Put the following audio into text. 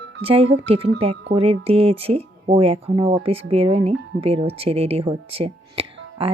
যাই হোক, tiffin pack করে দিয়েছি। ও এখনও অফিস বেরোয়নি, বেরোচ্ছে, রেডি হচ্ছে। আর